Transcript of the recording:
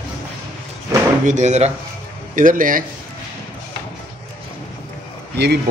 Full view दें ज़रा, इधर ले आए। ये भी।